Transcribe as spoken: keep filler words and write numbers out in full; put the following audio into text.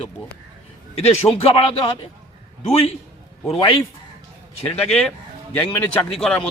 এদের সংখ্যা বাড়াতে হবে। দুই, ওর ওয়াইফ ছেলেটাকে গ্যাংম্যানের চাকরি করার।